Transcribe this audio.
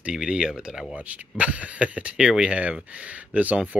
DVD of it that I watched. But here we have this on